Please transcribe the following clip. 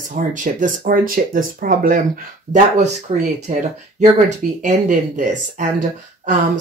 Hardship, this problem that was created, you're going to be ending this. And